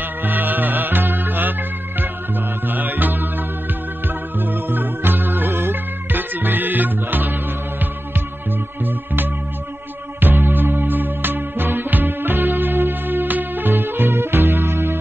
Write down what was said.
ናባኻዩ ትጽቢትና።